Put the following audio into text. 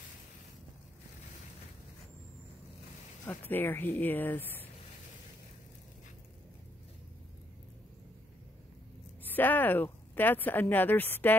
Up there he is. So that's another stay.